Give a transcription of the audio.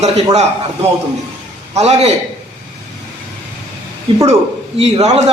అందరికీ కూడా అర్థమవుతుంది. అలాగే ఇప్పుడు ఈ రాళ్ళ